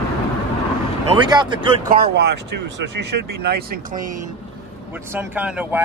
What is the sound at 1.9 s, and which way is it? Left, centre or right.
Speech, right.